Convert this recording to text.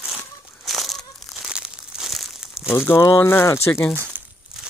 What's going on now, chickens?